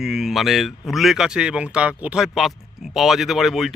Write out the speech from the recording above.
মানে উল্লেখ আছে এবং তা কোথায় পাওয়া যেতে পারে বইটা।